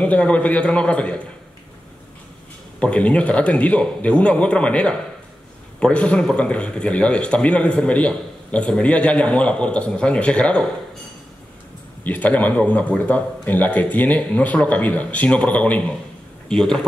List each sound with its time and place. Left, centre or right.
0.0 s a man's voice: centre
2.8 s a man's voice: centre
12.0 s a man's voice: left
16.4 s a man's voice: centre